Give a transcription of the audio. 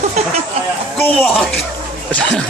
กูบอก